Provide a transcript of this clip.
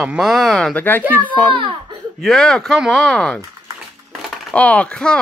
Come on, the guy keeps falling. Yeah, come on. Oh, come.